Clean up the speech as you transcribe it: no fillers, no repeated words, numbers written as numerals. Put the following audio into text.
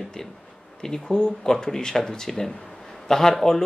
তিনি খুব কঠোরী সাধু ছিলেন। তাহার।